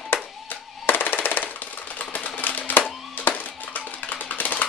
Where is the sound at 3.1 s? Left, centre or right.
Left.